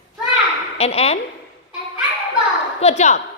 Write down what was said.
Plant. And N? An animal. Good job.